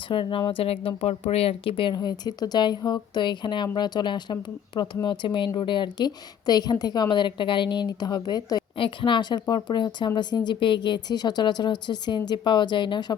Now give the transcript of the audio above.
আসরের নামাজের একদম পরপরই আর কি বের হয়েছি। তো যাই হোক, তো এখানে আমরা চলে আসলাম প্রথমে হচ্ছে মেইন রোডে আর কি। তো এখান থেকে আমাদের একটা গাড়ি নিয়ে নিতে হবে। তো এখানে আসার পরপরে হচ্ছে আমরা সিএনজি পেয়ে গিয়েছি। সচরাচর হচ্ছে সিএনজি পাওয়া যায় না, সব।